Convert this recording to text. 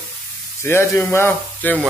So yeah, doing well, doing well.